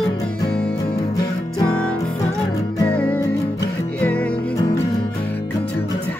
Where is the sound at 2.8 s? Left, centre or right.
Centre.